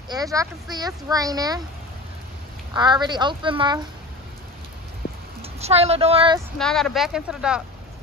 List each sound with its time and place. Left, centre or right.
0.1 s speech: centre
2.7 s speech: centre
5.4 s speech: centre
6.6 s speech: centre